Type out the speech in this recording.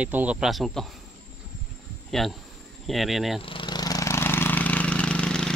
Itong kaprasong to. Yan, yung area na yan.